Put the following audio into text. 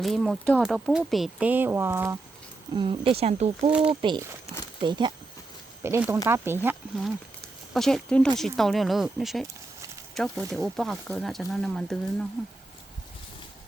Li mus cog rau puag pem teb uas dej xya ntu puag pem, pem thiab, pem dej ntoo ntab pem thiab. Koj saib twb nrog tsis tau li lawm, nej saib. Tsob kuv tias ua pob qhov kaw no, tsam no nws mas ntws no.